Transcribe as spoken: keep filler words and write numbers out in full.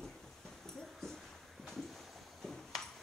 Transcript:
Oops.